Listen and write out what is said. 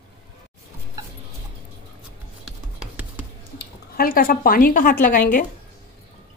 हल्का सा पानी का हाथ लगाएंगे।